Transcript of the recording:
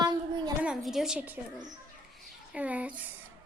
Ben bugün gelemem. Video çekiyorum. Evet.